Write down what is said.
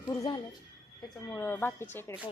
भरपूर झालं, त्याच्यामुळं बाकीच्या इकडे.